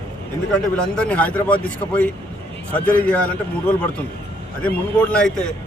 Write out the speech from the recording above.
ఎందుకంటే వీళ్ళందరినీ హైదరాబాద్ తీసుకుపోయి సర్జరీ చేయాలంటే 3 రోజులు పడుతుంది. అదే మునుగోడులో అయితే